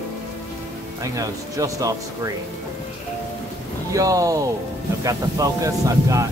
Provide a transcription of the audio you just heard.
I think that was just off screen. Yo! I've got the focus, I've got